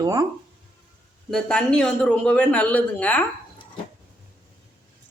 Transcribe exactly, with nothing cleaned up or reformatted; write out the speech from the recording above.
இந்த தண்ணி வந்து ரொம்பவே நல்லதுங்க.